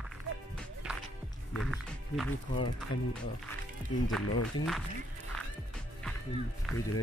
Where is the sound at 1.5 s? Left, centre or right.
Centre.